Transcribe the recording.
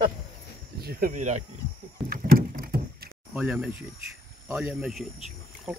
Deixa eu virar aqui. Olha, minha gente. Olha, minha gente.